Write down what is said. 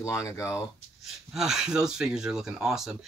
Long ago. Those figures are looking awesome.